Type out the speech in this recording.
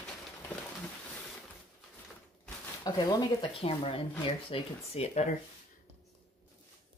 Okay, let me get the camera in here so you can see it better.